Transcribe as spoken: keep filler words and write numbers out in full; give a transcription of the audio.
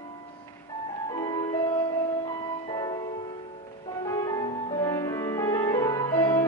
(no speech)